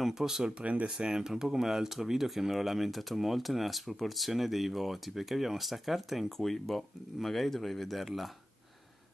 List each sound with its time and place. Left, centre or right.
0.0 s speech: centre
0.6 s speech: right
0.8 s speech: centre